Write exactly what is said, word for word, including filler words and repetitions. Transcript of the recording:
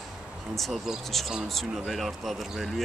Հանցագործ իշխանությունը վերարտադրվելու։